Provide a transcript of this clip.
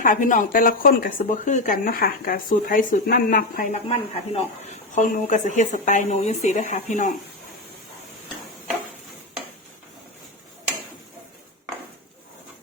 ค่ะพี่น้องแต่ละคนก็สิบ่คือกันเนาะคะก็สูตรไผสูตรมันมักไผมักมันค่ะพี่น้องของหนูก็สิเฮ็ดสไตล์หนูจังซี่เด้อค่ะพี่น้อง